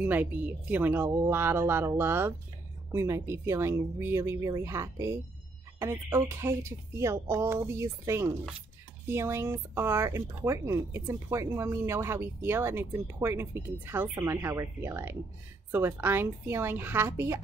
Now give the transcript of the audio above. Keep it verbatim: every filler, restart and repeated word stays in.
We might be feeling a lot, a lot of love. We might be feeling really, really happy. And it's okay to feel all these things. Feelings are important. It's important when we know how we feel, and it's important if we can tell someone how we're feeling. So if I'm feeling happy,